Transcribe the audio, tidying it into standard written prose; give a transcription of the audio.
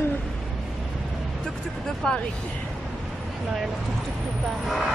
Tuk-tuk de Paris. لا يلا tuk-tuk de Paris.